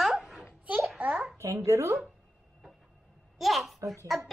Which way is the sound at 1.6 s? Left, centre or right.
Right.